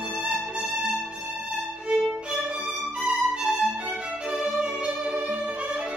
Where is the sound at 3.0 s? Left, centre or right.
Centre.